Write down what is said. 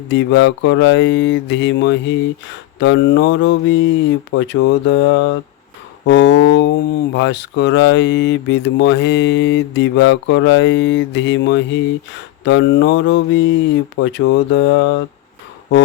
দিবাকরায় ধীমহি তন্ন রবি প্রচোদয়াৎ। ওম ভাস্করায় বিদ্মহে দিবাকরায় ধীমহি তন্ন রবি প্রচোদয়াৎ।